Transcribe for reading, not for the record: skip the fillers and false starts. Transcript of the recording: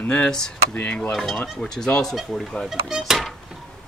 This to the angle I want, which is also 45 degrees.